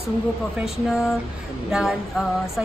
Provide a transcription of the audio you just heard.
Sungguh profesional dan saya.